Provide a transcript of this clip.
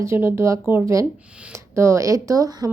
জন্য দোয়া করবেন। তো এই তো।